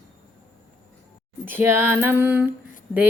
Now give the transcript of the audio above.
ధ్యానం.